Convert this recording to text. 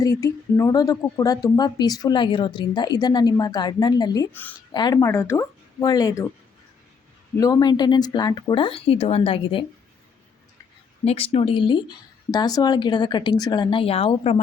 ರೀತಿ ನೋಡೋದಕ್ಕೂ ಕೂಡ ತುಂಬ ಪೀಸ್ಫುಲ್ ಆಗಿರೋದ್ರಿಂದ ಇದನ್ನು ನಿಮ್ಮ ಗಾರ್ಡನ್ನಲ್ಲಿ ಆ್ಯಡ್ ಮಾಡೋದು ಒಳ್ಳೆಯದು. Low maintenance plant ಕೂಡ ಇದು ಒಂದಾಗಿದೆ. ನೆಕ್ಸ್ಟ್ ನೋಡಿ, ಇಲ್ಲಿ ದಾಸವಾಳ ಗಿಡದ ಕಟಿಂಗ್ಸ್ಗಳನ್ನು ಯಾವ ಪ್ರಮಾಣ.